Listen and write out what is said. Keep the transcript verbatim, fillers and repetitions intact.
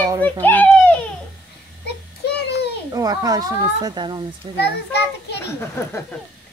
Bought them from me. The kitty! Oh, I probably shouldn't have said that on this video. Bella's got the kitty.